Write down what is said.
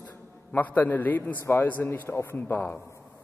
mach deine Lebensweise nicht offenbar.